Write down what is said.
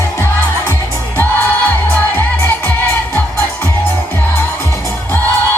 Ой, вареники запашні духмяні.